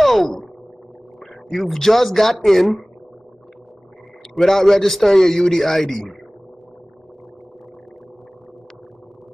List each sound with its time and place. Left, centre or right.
0.0 s a sound: centre
1.5 s speech: centre
4.4 s a man's voice: centre